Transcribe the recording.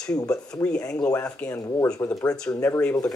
Two, but three Anglo-Afghan wars where the Brits are never able to